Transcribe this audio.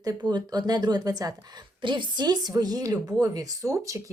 Типу, одне, друге, двадцяте. При всій своїй любові в супчики.